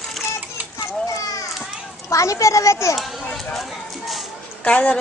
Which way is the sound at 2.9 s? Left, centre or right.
Centre.